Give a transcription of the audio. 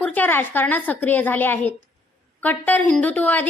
राजकारणात सक्रिय झाले आहेत. कट्टर हिंदुत्ववादी.